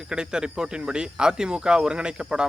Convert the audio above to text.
கிடைத்த ரிப்போர்ட்டின்படி அதிமுக ஒருங்கிணைக்கப்படாமல்.